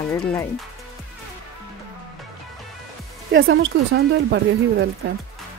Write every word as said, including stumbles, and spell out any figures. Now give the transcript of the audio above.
Line. Ya estamos cruzando el barrio Gibraltar.